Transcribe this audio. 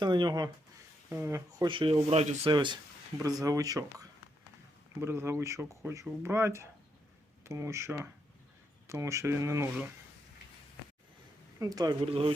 На нього. Хочу я убрати оцей ось бризговичок. Бризговичок хочу убрати, тому що він не нужен. Ну так, бризговичок.